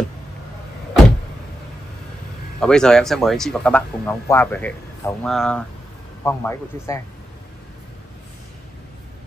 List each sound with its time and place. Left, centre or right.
2.6 s a man's voice: centre